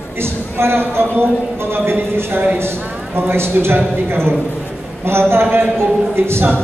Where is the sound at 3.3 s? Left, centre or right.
Right.